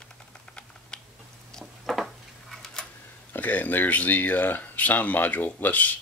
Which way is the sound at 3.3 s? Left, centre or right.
Left.